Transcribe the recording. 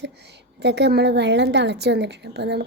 ഇതൊക്കെ നമ്മൾ വെള്ളം തിളച്ച് വന്നിട്ടുണ്ട്. അപ്പോൾ നമുക്ക്